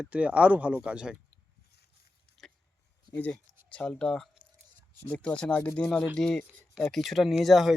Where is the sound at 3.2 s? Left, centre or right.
Centre.